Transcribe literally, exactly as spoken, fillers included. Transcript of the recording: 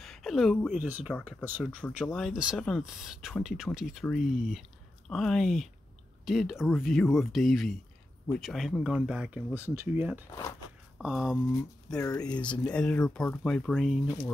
Hello, it is a dark episode for July the seventh, twenty twenty-three. I did a review of Davy, which I haven't gone back and listened to yet. Um, there is an editor part of my brain, or